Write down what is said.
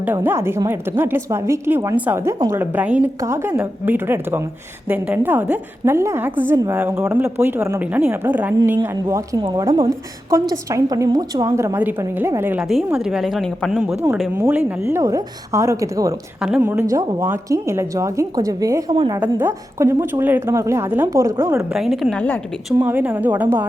வந்து அதிகமாக எடுத்துக்கோங்க. At least weekly once ஆகுது உங்களோட பிரைனுக்காக அந்த பீட்ரூட்டை எடுத்துக்கோங்க. தென் ரெண்டாவது, நல்ல ஆக்சிஜன் உங்கள் உடம்புல போயிட்டு வரணும் அப்படின்னா நீங்கள் அப்புறம் running and walking, உங்கள் உடம்ப வந்து கொஞ்சம் ஸ்ட்ரைன் பண்ணி மூச்சு வாங்குற மாதிரி பண்ணுவீங்களே வேலைகள், அதே மாதிரி வேலைகளை நீங்கள் பண்ணும்போது உங்களுடைய மூளை நல்ல ஒரு ஆரோக்கியத்துக்கு வரும். அதனால் முடிஞ்சால் வாக்கிங் இல்லை ஜாகிங், கொஞ்சம் வேகமாக நடந்தால் கொஞ்சம் மூச்சு உள்ளே இருக்கிற மாதிரி இருக்கும் இல்லையா, அதெல்லாம் போகிறது கூட உங்களோட பிரெயினுக்கு நல்ல ஆக்டிவிட்டி. சும்மாவே நான் வந்து உடம்பு.